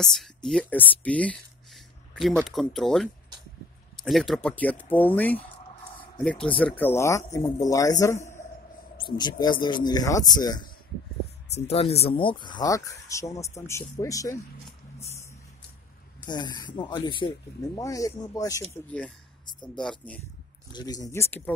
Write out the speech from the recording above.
ESP, клімат-контроль, електропакет повний, електрозеркала, іммобілайзер, GPS, даже навігація, центральний замок, гак, що у нас там ще пише? Ну, алюфель тут немає, як ми бачимо, тут є стандартні желізні диски.